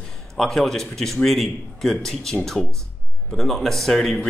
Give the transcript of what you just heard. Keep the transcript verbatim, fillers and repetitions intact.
Archaeologists produce really good teaching tools, but they're not necessarily